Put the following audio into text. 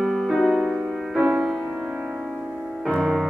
(no speech)